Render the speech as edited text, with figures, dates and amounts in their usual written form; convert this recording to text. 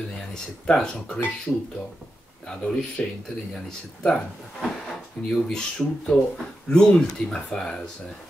Negli anni 70, sono cresciuto da adolescente negli anni 70, quindi ho vissuto l'ultima fase.